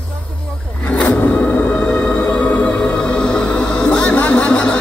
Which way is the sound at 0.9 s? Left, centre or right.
Centre.